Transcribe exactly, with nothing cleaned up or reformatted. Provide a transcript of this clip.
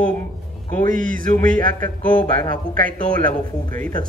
Koizumi Akako, bạn học của Kaito, là một phù thủy thật.